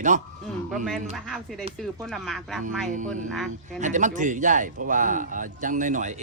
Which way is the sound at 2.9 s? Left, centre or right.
Right.